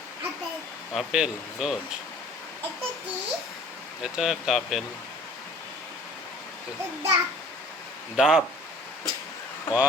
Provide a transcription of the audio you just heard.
Apple. Apple, good. এটা কি? এটা একটা আপেল। ডাব। ডাব।